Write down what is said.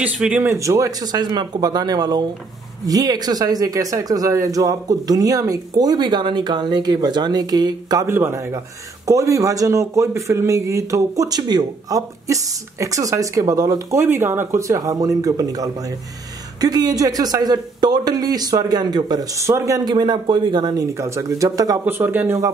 इस वीडियो में जो एक्सरसाइज मैं आपको बताने वाला हूँ, ये एक्सरसाइज एक ऐसा एक्सरसाइज है जो आपको दुनिया में कोई भी गाना निकालने के, बजाने के काबिल बनाएगा। कोई भी भजन हो, कोई भी फिल्मी गीत हो, कुछ भी हो, आप इस एक्सरसाइज के बदौलत कोई भी गाना खुद से हारमोनियम के ऊपर निकाल पाएंगे। क्योंकि ये जो एक्सरसाइज है टोटली स्वर ज्ञान के ऊपर है। स्वर ज्ञान के बिना आप कोई भी गाना नहीं निकाल सकते। जब तक आपको स्वर ज्ञान नहीं होगा।